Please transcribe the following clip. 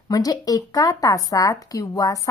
म्हणजे एका तासात किंवा.